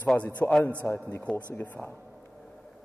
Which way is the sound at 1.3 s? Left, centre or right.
Left.